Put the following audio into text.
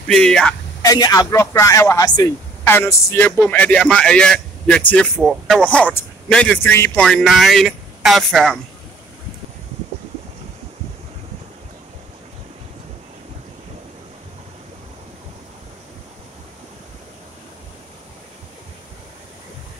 A ɛnyɛ agorɔ koraa ɛwɔ ha sei. Ɛno so yɛbom ɛde ama ɛyɛ yɛtiefoɔ ɛwɔ Hot 93.9 FM.